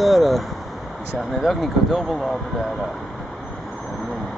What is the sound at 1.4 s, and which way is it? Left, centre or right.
Speech, centre.